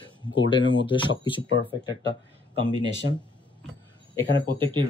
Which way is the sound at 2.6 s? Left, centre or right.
Right.